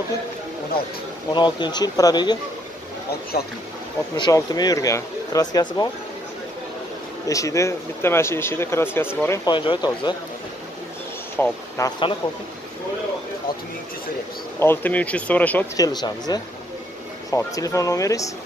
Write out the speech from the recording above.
16. 16-yil, пробег i? 66 ming. 66 ming yurgan. Краска si bor? Eshikda bitta, mana shu eshikda краска si bor, qolgan joyi toza. Xo'p, narxi qanaqa, aka? 6300 so'rayapmiz. 6300 so'rashyapti, kelishamiz. Xo'p, telefon nomeringiz?